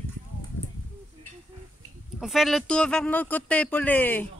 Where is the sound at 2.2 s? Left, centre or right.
Centre.